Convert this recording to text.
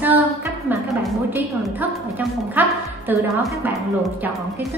Sơ cách mà các bạn bố trí nội thất ở trong phòng khách, từ đó các bạn lựa chọn cái kích.